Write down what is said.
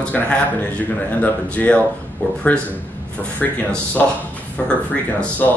What's going to happen is you're going to end up in jail or prison for freaking assault.